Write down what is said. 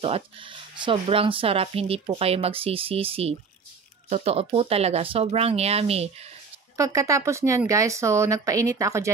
At sobrang sarap, hindi po kayo magsisisi. Totoo po talaga, sobrang yummy. Pagkatapos niyan guys, so nagpainit na ako dyan.